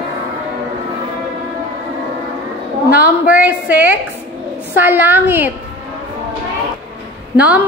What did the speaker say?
Number 6, sa langit.